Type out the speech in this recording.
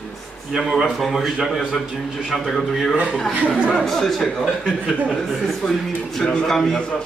Jemu łatwo mówić, on jest od 92 roku. Trzeciego, ze swoimi poprzednikami.